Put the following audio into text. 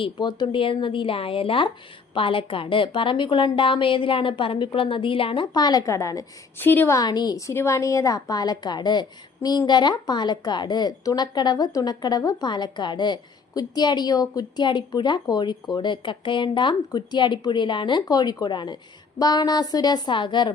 പോത്തുണ്ടി ഏത് നദിയിലാണ്? അയലാർ, പാലക്കാട്. പറമ്പിക്കുളം ഡാം ഏതിലാണ്? പറമ്പിക്കുളം നദിയിലാണ്, പാലക്കാടാണ്. ശിരുവാണി ഏതാ? പാലക്കാട്. മീങ്കര പാലക്കാട്. തുണക്കടവ് പാലക്കാട്. കുറ്റ്യാടിയോ? കുറ്റ്യാടിപ്പുഴ കോഴിക്കോട്. കക്കയം ഡാം കുറ്റ്യാടിപ്പുഴയിലാണ്, കോഴിക്കോടാണ്. ബാണാസുര സാഗർ.